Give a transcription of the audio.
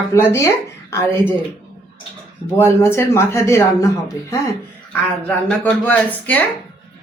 শাপলা দিয়ে আর এই যে বোয়াল মাছের মাথা দিয়ে রান্না হবে। হ্যাঁ, আর রান্না করব আজকে।